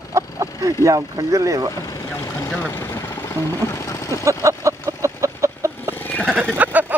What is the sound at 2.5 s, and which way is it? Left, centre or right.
Vehicle, left.